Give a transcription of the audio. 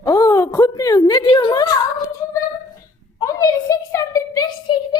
Aa, kod mu yaz? Ne diyormuş? 17 81 5 81.